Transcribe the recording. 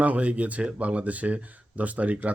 হয়ে গিয়েছে বাংলাদেশে 10 তারিখ।